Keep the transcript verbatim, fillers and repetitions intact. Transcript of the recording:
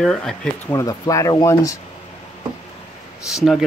I picked one of the flatter ones, snug it.